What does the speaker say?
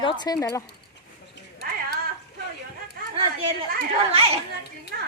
Zaub txhwb ntawd los.